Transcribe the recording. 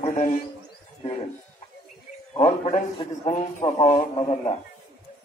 Confident students, confident citizens of our motherland.